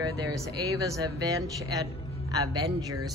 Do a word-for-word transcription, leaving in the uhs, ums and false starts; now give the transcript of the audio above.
There's Ava's Adventure at Avengers.